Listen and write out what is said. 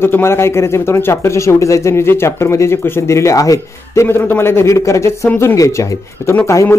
तर तुम्हाला काय करायचं मित्रांनो, चॅप्टरच्या शेवटी जायचं आणि जे चॅप्टरमध्ये जे क्वेश्चन दिलेले आहेत ते मित्रांनो तुम्हाला एकदा रीड करायचे, समजून घ्यायचे आहेत. मित्रांनो, काही मुलं